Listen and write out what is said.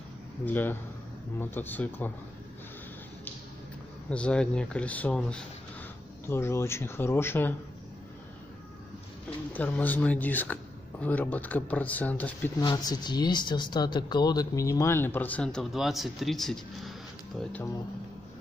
Для мотоцикла. Заднее колесо у нас тоже очень хорошее. Тормозной диск, выработка процентов 15 есть. Остаток колодок минимальный, процентов 20-30. Поэтому.